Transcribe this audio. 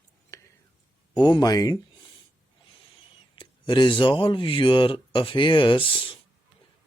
O mind, resolve your affairs.